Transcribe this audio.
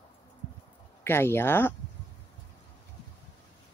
كايا.